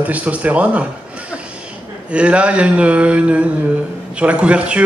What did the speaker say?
Testostérone. Et là, il y a sur la couverture,